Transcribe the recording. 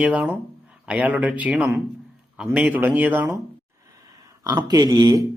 അയാളുടെ ക്ഷീണം അന്നേ തുടങ്ങിയതാണോ? ആപ്കെ ലിയേ.